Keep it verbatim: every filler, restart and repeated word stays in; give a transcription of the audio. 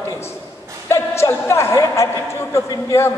Is. That chalta hai attitude of India.